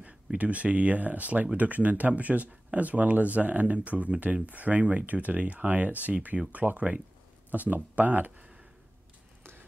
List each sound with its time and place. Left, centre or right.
0.4 s speech: right